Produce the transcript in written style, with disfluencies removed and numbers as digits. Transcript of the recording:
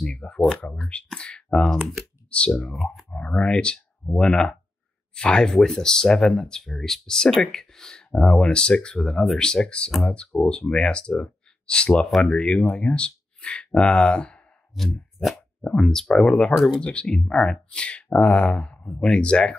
Any of the four colors. So, all right. Win a 5 with a 7. That's very specific. Win a 6 with another 6. So that's cool. Somebody has to slough under you, I guess. And that one's probably one of the harder ones I've seen. All right. Win exactly.